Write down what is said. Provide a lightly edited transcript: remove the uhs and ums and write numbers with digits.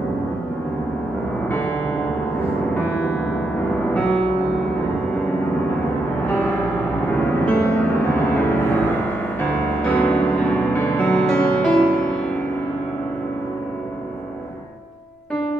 (no speech)